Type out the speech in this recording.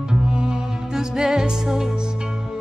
Tus besos.